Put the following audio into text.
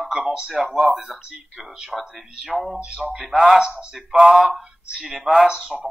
De commencer à voir des articles sur la télévision disant que les masques, on ne sait pas si les masques sont